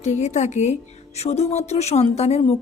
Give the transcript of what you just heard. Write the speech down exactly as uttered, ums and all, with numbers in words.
টেকে থাকে শুধুমাত্র সন্তানের মুখ।